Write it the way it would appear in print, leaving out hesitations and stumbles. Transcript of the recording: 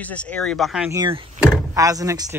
Use this area behind here as an extension.